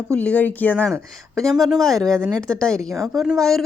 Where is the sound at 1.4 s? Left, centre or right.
Centre.